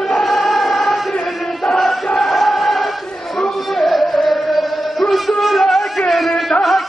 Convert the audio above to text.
गिरदा कहते हुए, गिरदा।